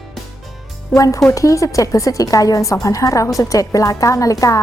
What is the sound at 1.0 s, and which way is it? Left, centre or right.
Speech, left.